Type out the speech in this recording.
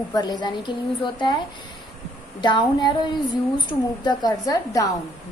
ऊपर ले जाने के लिए यूज होता है। Down arrow is use to move the cursor down.